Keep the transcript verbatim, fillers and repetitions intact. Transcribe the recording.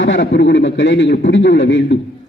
வியாபார பெருங்குடி மக்களே, நீங்கள் புரிந்து கொள்ள வேண்டும்.